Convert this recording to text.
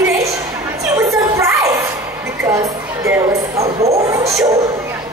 Village, she was surprised because there was a woman show.